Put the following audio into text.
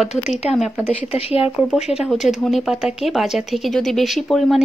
পদ্ধতিটা আমি আপনাদের সাথে শেয়ার করব, সেটা হচ্ছে ধনে পাতাকে বাজার থেকে যদি বেশি পরিমাণে